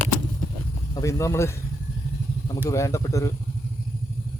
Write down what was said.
അപ്പോൾ ഇന്ന് നമുക്ക് വേണ്ടപ്പെട്ടൊരു